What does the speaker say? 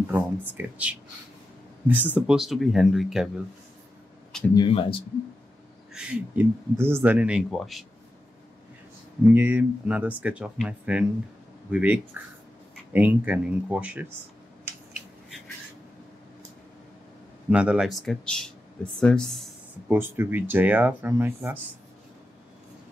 Drawn sketch. This is supposed to be Henry Cavill. Can you imagine? This is done in ink wash. Another sketch of my friend Vivek, ink and ink washes. Another life sketch. This is supposed to be Jaya from my class.